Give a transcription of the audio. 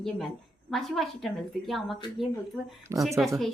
গিয়ে মাসি মাসিটা মেলতে গিয়ে আমাকে গিয়ে বলতে হবে, সেটা সেই।